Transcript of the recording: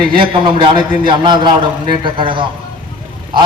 இயக்கம் நம்முடைய அனைத்து இந்திய அண்ணா திராவிட முன்னேற்ற கழகம்.